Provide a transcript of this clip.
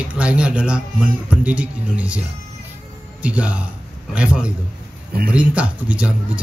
Lainnya adalah pendidik Indonesia. Tiga level itu. Pemerintah, kebijakan-kebijakan.